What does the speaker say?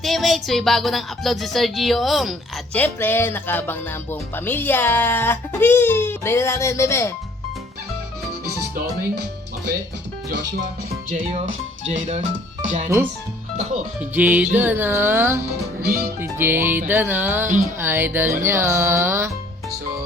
Teammates, may bago ng upload si Sir Gio Ong. At syempre, nakabang na ang buong pamilya. Play na natin, bebe. This is Doming, Mafe, Joshua, Jeyo, Jadon, Janice, at ako. Si Jada, no? We Si Jada, no? Idol niya, oh. So,